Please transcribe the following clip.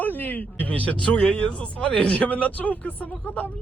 Dziwnie się czuję, Jezus Maria, jedziemy na czołówkę z samochodami.